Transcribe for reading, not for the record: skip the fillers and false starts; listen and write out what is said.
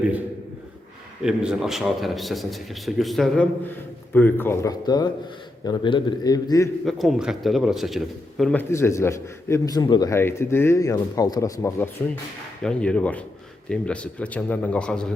Bir evimizin aşağı tərəf hissəsini çəkib sizə göstərirəm. Böyük kvadratda, yəni belə bir evdir və kombi xəttləri bura çəkilib. Hörmətli izləyicilər, evimizin burada həyətidir. Yəni paltar asmaq üçün yan yeri var. Deyim biləsiniz, pilləkənlərlə qalxacaq.